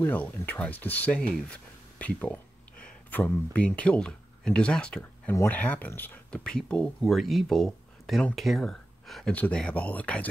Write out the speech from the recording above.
Will and tries to save people from being killed in disaster. And what happens? The people who are evil, they don't care. And so they have all the kinds of